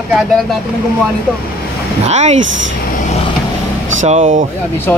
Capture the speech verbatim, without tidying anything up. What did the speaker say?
Kada lang natin ang gumawa nito. Nice! So, Ayan, may.